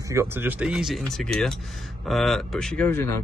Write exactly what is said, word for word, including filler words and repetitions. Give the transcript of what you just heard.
You got to just ease it into gear, uh, but she goes in.